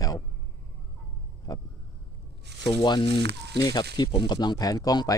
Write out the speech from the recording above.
ว ครับ ส่วนนี่ครับที่ผมกำลังแผนกล้องไป